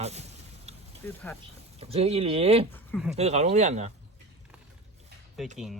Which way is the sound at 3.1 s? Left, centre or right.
Centre.